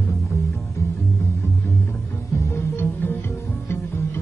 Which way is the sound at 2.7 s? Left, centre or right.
Left.